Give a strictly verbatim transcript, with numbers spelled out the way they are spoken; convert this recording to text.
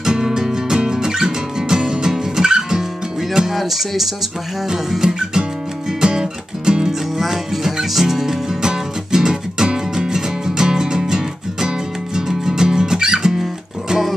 We know how to say Susquehanna and Lancaster. We're all